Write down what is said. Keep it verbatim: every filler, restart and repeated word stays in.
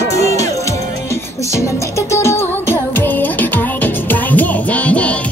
무심한 내가 걸어온 career. I got you right.